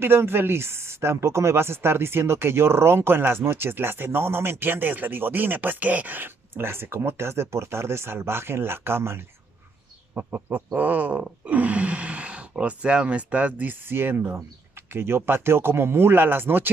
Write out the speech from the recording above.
Infeliz, tampoco me vas a estar diciendo que yo ronco en las noches. Le hace, no, no me entiendes. Le digo, dime pues qué. Le hace, ¿cómo te has de portar de salvaje en la cama? Le digo. O sea, me estás diciendo que yo pateo como mula las noches.